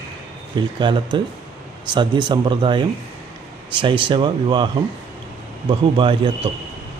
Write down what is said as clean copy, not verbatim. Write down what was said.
പിൽക്കാലത്ത് സതി സമ്പ്രദായം, ശൈശവ വിവാഹം, ബഹുഭാര്യത്വം.